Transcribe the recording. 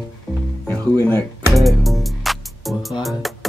And who in that cut? What?